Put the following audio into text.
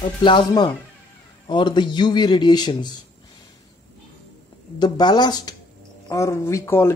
A plasma or the UV radiations. The ballast, or we call